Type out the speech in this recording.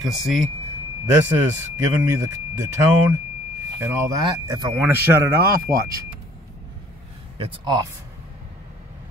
You can see this is giving me the tone and all that. If I want to shut it off, watch. It's off.